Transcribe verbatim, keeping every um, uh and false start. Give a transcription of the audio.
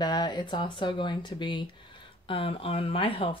Uh, it's also going to be um, on my health.